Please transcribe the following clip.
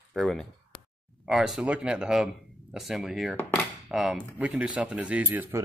Bear with me. All right, so looking at the hub assembly here, we can do something as easy as put